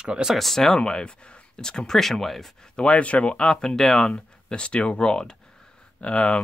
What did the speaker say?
It's like a sound wave. It's a compression wave. The waves travel up and down the steel rod.